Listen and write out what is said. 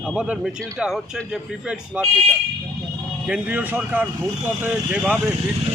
আমাদের মিছিলটা হচ্ছে যে prepaid smart meter, কেন্দ্রীয় সরকার ঘুরপথে যেভাবে বিদ্যুৎ।